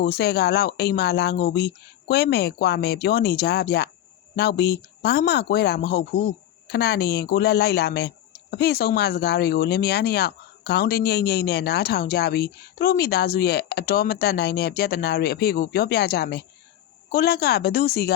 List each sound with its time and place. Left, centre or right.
0.0 s speech: left